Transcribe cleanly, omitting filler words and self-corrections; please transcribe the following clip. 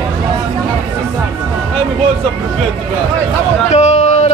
Mi forza perfetto.